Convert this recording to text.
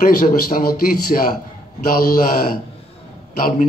Prese questa notizia dal